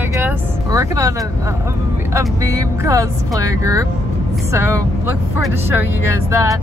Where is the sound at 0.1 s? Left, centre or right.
Centre.